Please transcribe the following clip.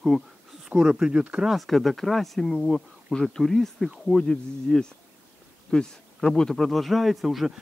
Скоро придет краска, докрасим его. Уже туристы ходят здесь. То есть работа продолжается. Уже.